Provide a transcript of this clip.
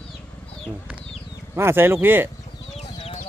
มาใส่ลูกพี่